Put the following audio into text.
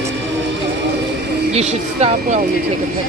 You should stop while you take a picture.